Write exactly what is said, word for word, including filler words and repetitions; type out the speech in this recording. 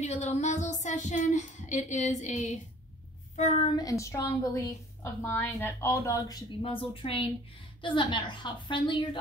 Do a little muzzle session. It is a firm and strong belief of mine that all dogs should be muzzle trained. Does not matter how friendly your dog.